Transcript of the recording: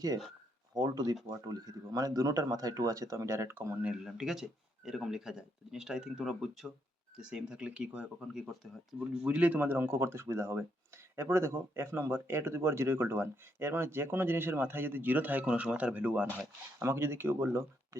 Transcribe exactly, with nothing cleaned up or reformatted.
Whole to the power two লিখে দিব, মানে দুটোটার মাথায় টু আছে, তো আমি ডাইরেক্ট কমন নিয়ে নিলাম, ঠিক আছে? এরকম লেখা যায়। তো জিনিসটা I think তোমরা বুঝছো যে সেম থাকলে কী হয়, কখন কী করতে হয়। বুঝলেই তোমাদের অঙ্ক করতে সুবিধা হবে। এরপরে দেখো F number, a to the power zero equal to one। এর মানে যে কোনো জিনিসের মাথায় যদি জিরো থাকে কোনো সময়, তার ভ্যালু ওয়ান হয়। আমাকে যদি কেউ বললো যে।